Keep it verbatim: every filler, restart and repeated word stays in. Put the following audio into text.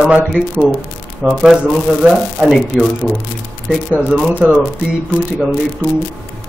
ما کلیک کو، واپس زموږ سره دا inactive شو، ټیک ده. زموږ سره وختي two چې کوم دی، two.